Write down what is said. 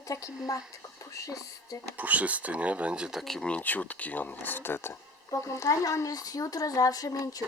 Taki matko puszysty. Puszysty, nie? Będzie taki mięciutki on jest wtedy. Po kąpaniu on jest jutro zawsze mięciutki.